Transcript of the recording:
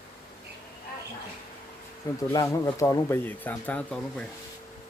ส่วนตัวล่างมันก็ต่อลงไปอีกสามทางต่อลงไป